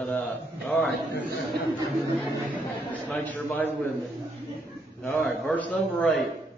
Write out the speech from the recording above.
Up. All right. Just make sure everybody's with me. All right, verse number 8.